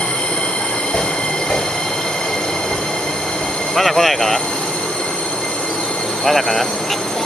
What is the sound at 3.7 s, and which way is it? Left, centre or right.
Speech, centre.